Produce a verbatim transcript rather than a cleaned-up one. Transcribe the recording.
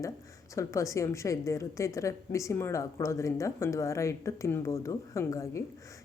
ಸ್ವಲ್ಪ ಹಸಿ ಅಂಶ ಇದ್ದೇ ಇರುತ್ತೆ. ಈ ಥರ ಬಿಸಿ ಮಾಡಿ ಹಾಕ್ಕೊಳ್ಳೋದ್ರಿಂದ ಒಂದು ವಾರ ಇಟ್ಟು ತಿನ್ಬೋದು. ಹಾಗಾಗಿ.